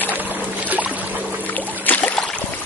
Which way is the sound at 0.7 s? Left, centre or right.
Right.